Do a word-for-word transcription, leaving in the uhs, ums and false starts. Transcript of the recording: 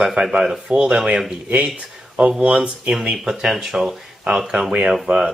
Classified by the Fool. Then we have the Eight of Wands in the potential outcome. We have uh,